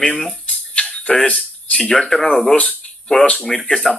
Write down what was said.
Mismo. Entonces, si yo alterno los dos, puedo asumir que están